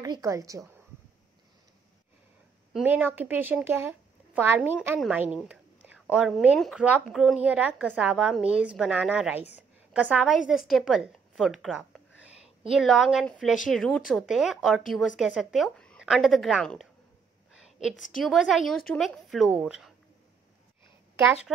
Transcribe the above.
Agriculture main occupation क्या है? Farming and mining. और main crop grown here are cassava, maize, banana, rice. Cassava is the staple food crop. ये long and fleshy roots होते हैं और tubers कह सकते हो under the ground. Its tubers are used to make flour. Cash.